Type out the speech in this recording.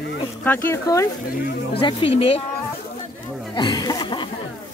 Tranquille, cool. Vous êtes filmé.